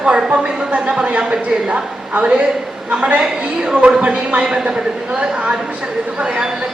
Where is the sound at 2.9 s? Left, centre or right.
Right.